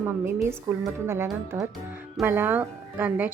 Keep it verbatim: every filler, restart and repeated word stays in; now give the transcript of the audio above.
Mummy, मी स्कूलमधून आल्यानंतर मला कांद्याची.